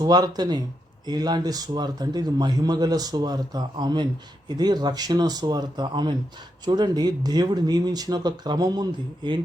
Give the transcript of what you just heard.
సువార్తనే. ఎలాంటి సువార్త అంటే ఇది మహిమగల సువార్త. ఆమెన్. ఇది రక్షణ సువార్త. ఆమెన్. చూడండి, దేవుడు నియమించిన ఒక క్రమం ఉంది. ఏంటి?